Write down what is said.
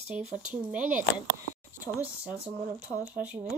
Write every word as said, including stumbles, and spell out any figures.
Stay for two minutes and Thomas sells one of Thomas Special.